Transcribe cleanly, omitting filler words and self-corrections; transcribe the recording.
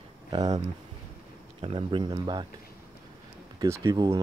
And then bring them back, because people will